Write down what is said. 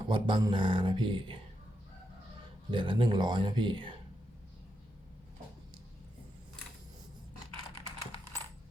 วัดบางนานะพี่ เหรียญละ100นะพี่